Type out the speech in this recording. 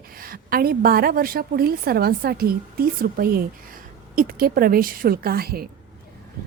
आणि 12 वर्षापुढील सर्वांसाठी 30 रुपये इतके प्रवेश शुल्क आहे.